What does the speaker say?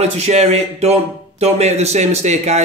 To share it. Don't make the same mistake I